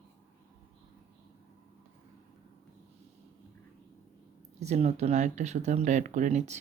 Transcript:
এই যে নতুন আরেকটা সুতা আমরা অ্যাড করে নিচ্ছি।